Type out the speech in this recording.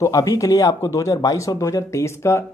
तो अभी के लिए आपको 2022 और 2023 का